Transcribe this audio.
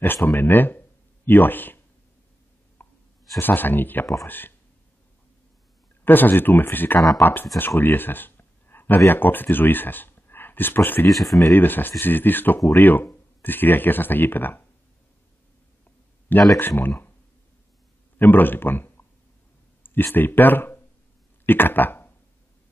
Έστω με ναι ή όχι. Σε εσάς ανήκει η απόφαση. Δεν σας ζητούμε φυσικά να πάψετε τις ασχολίες σας, να διακόψετε τη ζωή σας, τις προσφιλείς εφημερίδες σας, τις συζητήσεις στο κουρείο, τις Κυριακές σας στα γήπεδα. Μια λέξη μόνο. Εμπρός λοιπόν. Είστε υπέρ ή κατά;